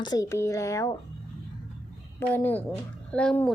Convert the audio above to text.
4 ปีแล้ว เบอร์1เริ่มหมุน